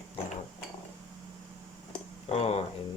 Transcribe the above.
นะครับ ก็เห็น